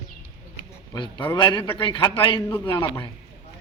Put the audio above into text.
પછી તરવારી તો કંઈ ખાતા નહોતું આના પાસે.